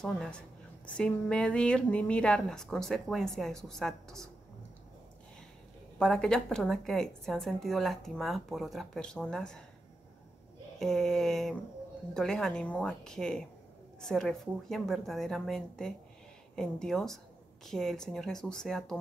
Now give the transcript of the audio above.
Sin medir ni mirar las consecuencias de sus actos. Para aquellas personas que se han sentido lastimadas por otras personas, yo les animo a que se refugien verdaderamente en Dios, que el Señor Jesús sea tomado.